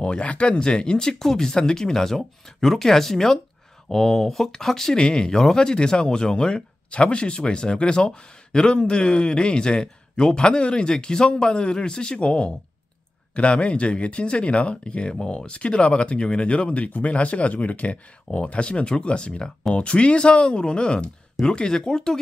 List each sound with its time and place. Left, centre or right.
0.0 s speech: left